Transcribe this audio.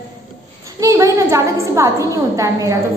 नहीं वही ना, ज़्यादा किसी बात ही नहीं होता है मेरा तो।